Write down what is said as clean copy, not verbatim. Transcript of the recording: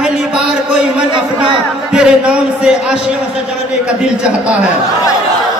पहली बार कोई मन अपना तेरे नाम से आशियां सजाने का दिल चाहता है।